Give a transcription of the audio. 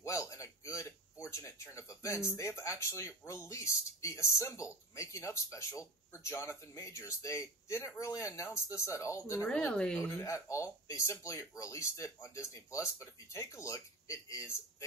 Well, in a good, fortunate turn of events, they have actually released the assembled making of special for Jonathan Majors. They didn't really announce this at all, didn't really promote it at all. They simply released it on Disney Plus, but if you take a look, it is